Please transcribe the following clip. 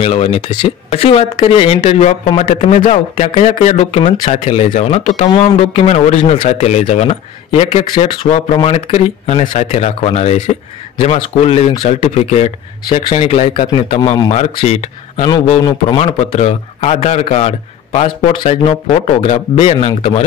મેળવવાની થશે. પછી વાત કરીએ, ઇન્ટરવ્યૂ આપવા માટે તમે જાઓ ત્યાં કયા કયા ડોક્યુમેન્ટ સાથે લઈ જવાના? તો તમામ ડોક્યુમેન્ટ ઓરિજિનલ સાથે લઈ જવાના. એક એક સેટ સ્વપ્રમાણિત કરી અને સાથે રાખવાના રહેશે, જેમાં school leaving certificate, શૈક્ષણિક લાયકાતની તમામ માર્કશીટ, અનુભવનું પ્રમાણપત્ર, આધાર કાર્ડ, પાસપોર્ટ સાઇઝનો ફોટોગ્રાફ બે નંગ તમારે.